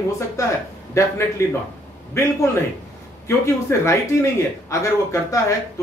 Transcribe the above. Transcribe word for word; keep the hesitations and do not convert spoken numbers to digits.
हो सकता है? डेफिनेटली not, बिल्कुल नहीं, क्योंकि उसे राइट ही नहीं है। अगर वो करता है तो।